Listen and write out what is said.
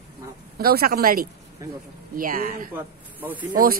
Maaf. Nggak usah kembali. Nggak usah. Ya. Ini yang buat Pak Udin. Oh.